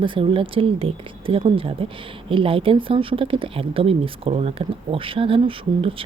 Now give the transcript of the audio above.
Cellular jail দেখতে যখন যাবে, এই light and sound শোটা কিন্তু একদমই মিস করো না, কারণ অসাধারণ সুন্দর।